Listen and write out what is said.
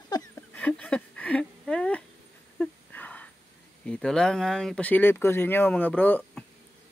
Ito lang ang ipasilip ko sa inyo mga bro.